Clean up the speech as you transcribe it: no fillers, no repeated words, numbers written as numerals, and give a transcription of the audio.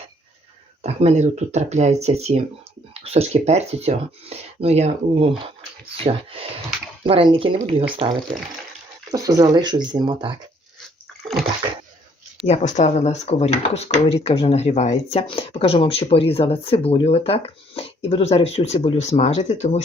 Так, в мене тут трапляються ці кусочки перцю цього. Ну, я все. Вареники не буду його ставити. Просто залишу, з'їмо так. Отак. Я поставила сковорідку, сковорідка вже нагрівається. Покажу вам, що порізала цибулю отак. І буду зараз всю цибулю смажити, тому